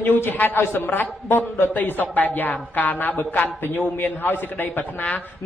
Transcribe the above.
ញ្ញូជាហេតុឲ្យសម្រេចបុណ្យដទៃសពបែបយ៉ាង។ កាលណាបើកតញ្ញូមានហើយ សេចក្តីប្រាថ្នា។